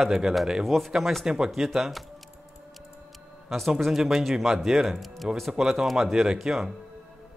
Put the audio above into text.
Galera, eu vou ficar mais tempo aqui, tá? Nós estamos precisando de um banho de madeira. Eu vou ver se eu coleto uma madeira aqui, ó.